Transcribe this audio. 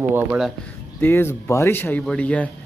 हुआ पड़ा है, तेज़ बारिश आई पड़ी है।